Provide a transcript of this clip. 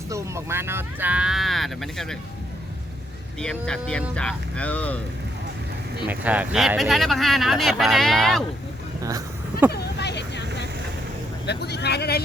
ซุ่มออกมาเนาะจ้า เดี๋ยวมันก็เตรียมจ้ะ เตรียมจ้ะ เออ แม่ค้าขาย เน็ตไปใช้แล้วบักห่านะ เน็ตไปแล้ว แล้วกูสิขายได้